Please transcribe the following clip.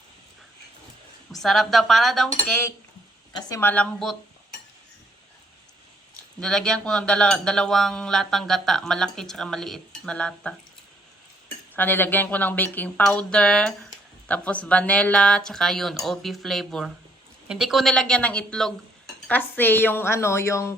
Masarap daw, para daw cake. Kasi malambot. Nilagyan ko ng dalawang latang gata, malaki tsaka maliit na lata. Saka nilagyan ko ng baking powder, tapos vanilla, tsaka yun, OB flavor. Hindi ko nilagyan ng itlog kasi yung ano, yung